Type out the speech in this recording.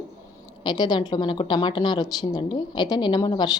అయితే దాంట్లో మనకు టమాటా నార వచ్చిందండి. అయితే నిన్న మొన్న వర్షం.